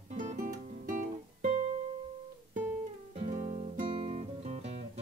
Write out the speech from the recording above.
(no speech)